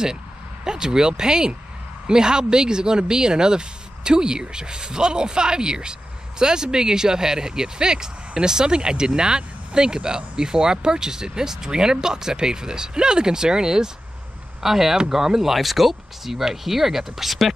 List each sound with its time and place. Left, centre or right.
0.7 s speech: centre